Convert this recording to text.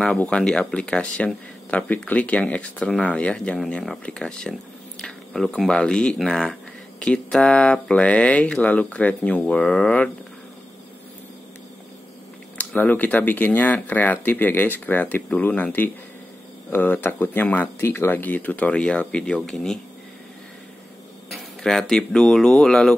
Bukan di application, tapi klik yang eksternal ya, jangan yang application. Lalu kembali. Nah, kita play, lalu create new world. Lalu kita bikinnya kreatif ya guys, kreatif dulu, nanti takutnya mati lagi tutorial video gini. Kreatif dulu, lalu